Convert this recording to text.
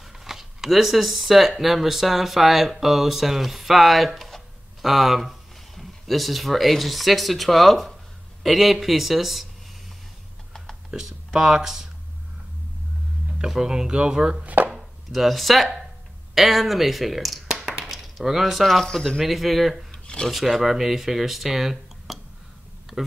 This is set number 75075. This is for ages 6 to 12, 88 pieces. There's the box. And we're going to go over the set and the minifigure. We're going to start off with the minifigure. Let's grab our minifigure stand.